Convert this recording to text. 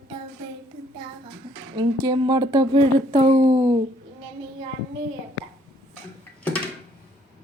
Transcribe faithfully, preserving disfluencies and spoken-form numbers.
పెడతా. ఇంకేం మడత పెడతావు? నేను ఇవన్నీ పెడతా.